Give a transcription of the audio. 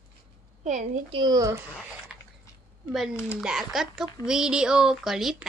Các bạn thấy chưa? Mình đã kết thúc video clip.